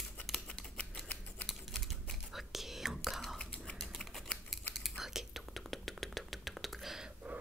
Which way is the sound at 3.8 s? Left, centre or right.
Centre.